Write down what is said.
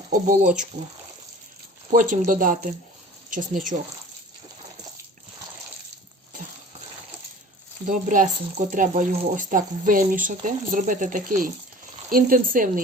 Оболочку. Потім додати чесничок. Так. Добресенько треба його ось так вимішати, зробити такий інтенсивний.